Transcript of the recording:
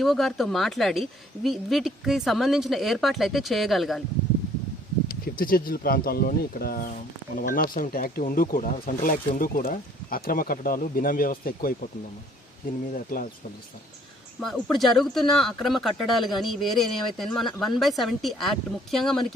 EO గారితో మాట్లాడి వీటికి సంబంధించిన ఏర్పాట్లు అయితే చేయగలగాలి. ఫిఫ్త్ షెడ్యూల్ ప్రాంతంలోని ఇక్కడ మన 1 of 70 act ఉండు కూడా, సెంట్రల్ యాక్ట్ ఉండు కూడా అక్రమ కట్టడాలు, బినామీ వ్యవస్థ ఎక్కువైపోతుందమ్మా. దీని మీద ఎట్లా స్పందిస్తారు? ఇప్పుడు జరుగుతున్న అక్రమ కట్టడాలు కానీ వేరే ఏమైతే మన 1/70 యాక్ట్ ముఖ్యంగా మనకి.